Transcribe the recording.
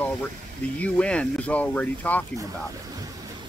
The UN is already talking about it.